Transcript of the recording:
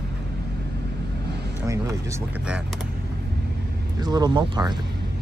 I mean, really, just look at that. There's a little Mopar.